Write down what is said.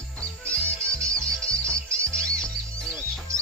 (no speech)